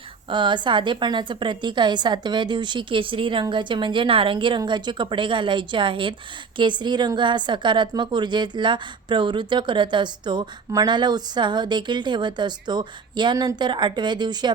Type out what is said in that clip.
साधेपणाचं प्रतीक आहे. सातव्या दिवशी केशरी रंगाचे म्हणजे नारंगी रंगाचे कपडे घालायचे आहेत. केसरी रंग हा सकारात्मक ऊर्जेला प्रवृत्त करत असतो, मनाला उत्साह देखील ठेवत असतो. यानंतर आठव्या दिवशी.